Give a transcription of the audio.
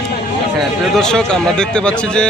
হ্যাঁ প্রিয় দর্শক, আমরা দেখতে পাচ্ছি যে